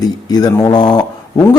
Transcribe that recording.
இதன் மூலம் உங்க